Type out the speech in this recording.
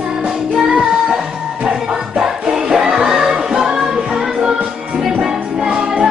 그댈 만나러.